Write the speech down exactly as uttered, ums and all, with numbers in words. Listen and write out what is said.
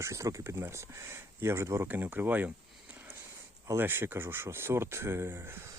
шість років підмерз. Я вже два роки не вкриваю. Але ще кажу, що сорт е,